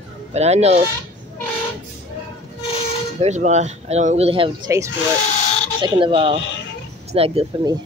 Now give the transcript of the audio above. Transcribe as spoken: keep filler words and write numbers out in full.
But I know, first of all, I don't really have a taste for it. Second of all, it's not good for me.